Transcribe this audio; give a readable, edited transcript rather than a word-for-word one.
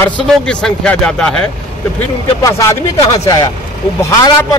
पार्षदों की संख्या ज्यादा है, तो फिर उनके पास आदमी कहाँ से आया? वो भाड़ा पर।